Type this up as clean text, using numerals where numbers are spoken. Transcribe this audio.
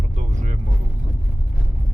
Продовжуємо рух.